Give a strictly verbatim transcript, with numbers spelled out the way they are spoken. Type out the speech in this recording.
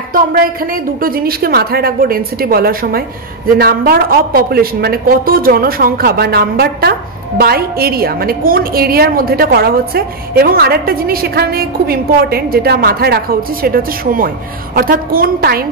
তো আমরা এখানে দুটো জিনিসকে মাথায় রাখবো ডেন্সিটি বলার সময়, যে number of population মানে কত জনসংখ্যা বা নাম্বারটা বাই এরিয়া, মানে কোন এরিয়ার মধ্যে এটা করা হচ্ছে। এবং আরেকটা জিনিস এখানে খুব ইম্পর্টেন্ট যেটা মাথায় রাখা উচিত, সেটা হচ্ছে সময়, অর্থাৎ কোন টাইম।